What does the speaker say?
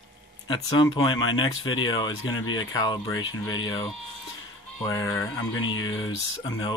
At some point, my next video is going to be a calibration video where I'm going to use a